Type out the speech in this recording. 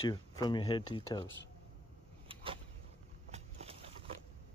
You from your head to your toes.